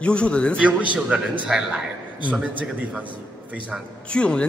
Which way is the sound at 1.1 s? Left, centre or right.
Centre.